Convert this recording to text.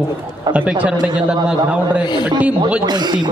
अपेक्षा नोडे ñेल नोआ ग्राउंड रे अडी मौज मौज टीम।